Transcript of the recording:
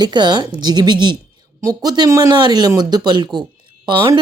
జిగిబిగి ముక్కుతిమ్మనారిల ముద్దు పలుకు. పాండు.